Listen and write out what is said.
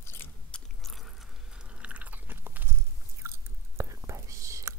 45.